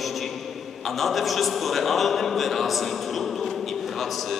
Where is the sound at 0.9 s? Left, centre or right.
Centre.